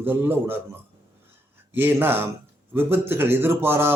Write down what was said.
முதல்ல உணரணும். ஏன்னா விபத்துகள் எதிர்பாரா.